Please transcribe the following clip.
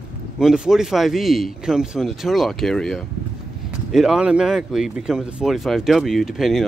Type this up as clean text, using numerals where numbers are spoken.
When the 45E comes from the Turlock area, it automatically becomes the 45W depending